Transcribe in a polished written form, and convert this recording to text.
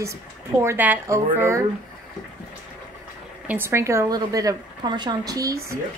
Just pour that over. And sprinkle a little bit of Parmesan cheese. Yep.